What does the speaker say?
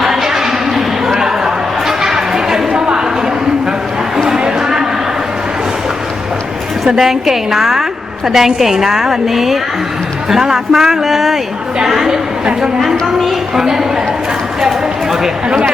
แสดงเก่งนะ แสดงเก่งนะวันนี้ น่ารักมากเลย โอเค.